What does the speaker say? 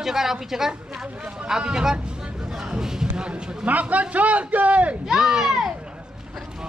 पीछे कर, आओ पीछे कर, आओ पीछे कर। महाकालेश्वर के।